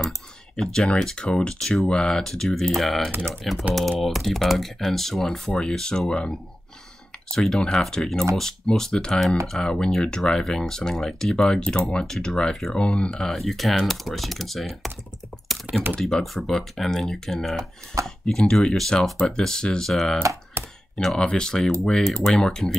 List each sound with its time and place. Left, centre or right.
0.6 s speech: centre
13.3 s speech: centre
15.3 s typing: centre
16.0 s speech: centre
20.6 s a sound: right
20.9 s speech: centre